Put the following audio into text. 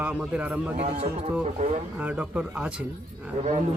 আমাদের আরামবাগে যে সমস্ত ডক্টর আছেন, বন্ধু।